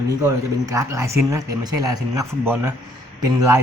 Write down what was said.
นี้ก็จะเป็นการ์ดลายเซ็นนะแต่ไม่ใช่ลายเซ็นนักฟุตบอลนะเป็นลาย